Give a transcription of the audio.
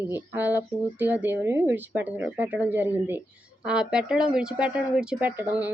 అలా పూర్తిగా దేవుని విడిచిపెట్టడం జరిగింది. ఆ పెట్టడం, విడిచిపెట్టడం, విడిచిపెట్టడం.